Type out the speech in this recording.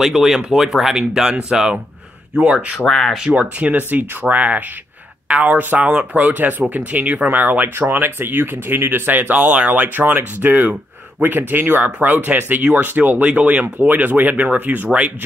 Legally employed for having done so. You are trash. You are Tennessee trash. Our silent protest will continue from our electronics that you continue to say it's all our electronics do. We continue our protest that you are still legally employed as we had been refused rape.